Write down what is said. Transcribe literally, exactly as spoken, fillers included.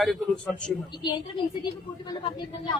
കാര്യത്തിൽ ഒരു സംശയമില്ല. ഈ കേന്ദ്രം ഇൻസെന്റീവ് കൂട്ടുമെന്ന് പറഞ്ഞിരുന്നല്ലോ.